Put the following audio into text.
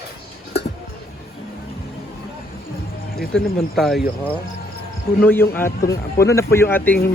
Dito naman tayo, ha. Puno na po yung ating.